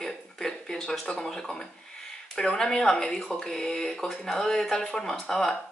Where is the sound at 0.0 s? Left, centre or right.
Centre.